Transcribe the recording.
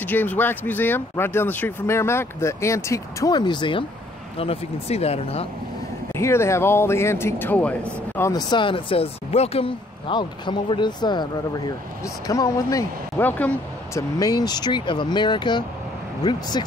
James Wax Museum, right down the street from Merrimac, the Antique Toy Museum. I don't know if you can see that or not. And here they have all the antique toys. On the sign it says, welcome. I'll come over to the sign right over here. Just come on with me. Welcome to Main Street of America, Route